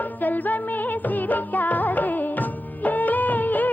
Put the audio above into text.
செல்வமே சிரிக்காதே. ஏலே.